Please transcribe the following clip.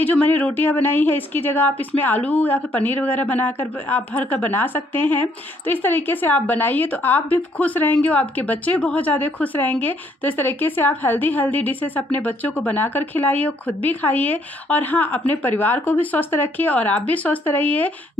ये जो मैंने रोटियां बनाई है इसकी जगह आप इसमें आलू या फिर पनीर वगैरह बनाकर आप भर कर बना सकते हैं। तो इस तरीके से आप बनाइए तो आप भी खुश रहेंगे और आपके बच्चे भी बहुत ज़्यादा खुश रहेंगे। तो इस तरीके से आप healthy healthy dishes अपने बच्चों को बनाकर खिलाइए और ख़ुद भी खाइए और हाँ, अपने परिवार को भी स्वस्थ रखिए और आप भी स्वस्थ रहिए।